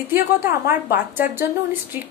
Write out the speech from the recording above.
দ্বিতীয় কথা, আমার বাচ্চার জন্য উনি স্ট্রিক্ট।